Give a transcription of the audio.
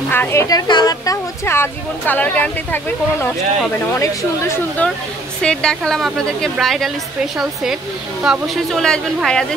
আর এটার কালারটা হচ্ছে আজীবন কালার গ্যারান্টি থাকবে, কোনো নষ্ট হবে না। অনেক সুন্দর সুন্দর সেট দেখালাম আপনাদেরকে, bridal special set. তো অবশ্যই চলে আসবেন ভাইয়াদের।